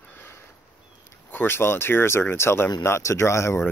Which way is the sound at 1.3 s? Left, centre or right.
Left.